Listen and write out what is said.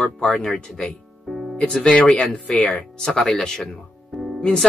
Partner today. It's very unfair sa karelasyon mo. Minsan